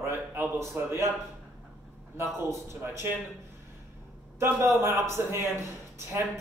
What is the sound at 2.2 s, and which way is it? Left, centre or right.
Speech, right.